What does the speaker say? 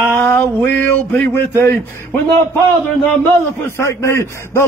I will be with thee. When thy father and thy mother forsake thee, the